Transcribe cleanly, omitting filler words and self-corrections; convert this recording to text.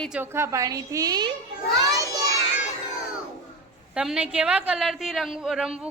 ચોખ્ખા પાણીથી. તમને કેવા કલરથી રમવું?